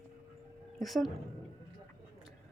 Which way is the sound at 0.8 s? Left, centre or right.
Centre.